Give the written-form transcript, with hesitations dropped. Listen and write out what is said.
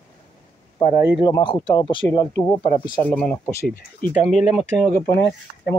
para ir lo más ajustado posible al tubo, para pisar lo menos posible. Y también le hemos tenido que poner, hemos